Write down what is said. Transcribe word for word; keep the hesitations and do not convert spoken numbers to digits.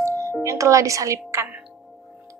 yang telah disalibkan.